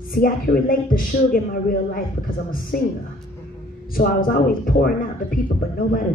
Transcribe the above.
See, I can relate to Shug in my real life because I'm a singer. So I was always pouring out to people, but nobody